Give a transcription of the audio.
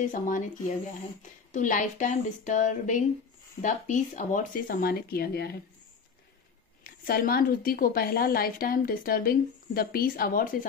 से सम्मानित किया गया है? तो life time disturbing the peace award से सम्मानित किया गया है। सलमान रुश्दी को पहला life time disturbing the peace award से।